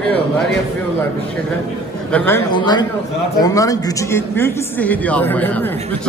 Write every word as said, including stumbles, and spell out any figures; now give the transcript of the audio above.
Yapıyorlar, yapıyorlar bir şeyler. Efendim onların onların gücü yetmiyor ki size hediye almaya.